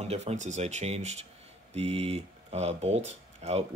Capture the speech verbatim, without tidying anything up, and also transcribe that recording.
One difference is I changed the uh, bolt out.